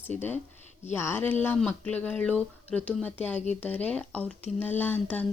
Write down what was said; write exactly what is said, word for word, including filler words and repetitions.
ಇದೆ. ಯಾರೆಲ್ಲ ಮಕ್ಕಳುಗಳು ಋತುಮತಿ ಆಗಿದ್ದಾರೆ, ಅವ್ರು ತಿನ್ನಲ್ಲ ಅಂತ.